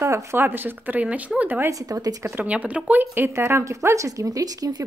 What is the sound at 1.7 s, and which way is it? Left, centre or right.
Speech, right.